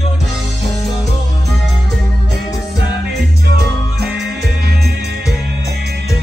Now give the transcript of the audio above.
Por su amor, tú sabes, lloré.